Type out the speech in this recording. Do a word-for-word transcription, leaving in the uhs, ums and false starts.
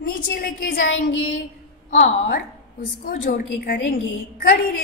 नीचे लेके जाएंगे और उसको जोड़ के करेंगे खड़ी।